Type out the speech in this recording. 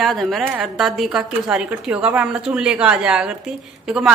याद है मेरे, और दादी काकी सारी इकट्ठी होकर अपना चून लेकर आ जाया करती। देखो।